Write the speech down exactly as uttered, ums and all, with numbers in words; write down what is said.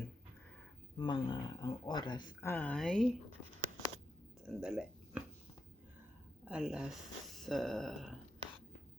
Mga, ang oras ay, sandali, alas uh,